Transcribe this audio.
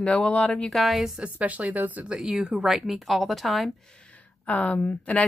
Know a lot of you guys, especially those of you who write me all the time. And as